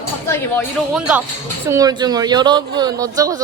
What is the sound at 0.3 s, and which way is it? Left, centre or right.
Speech, centre.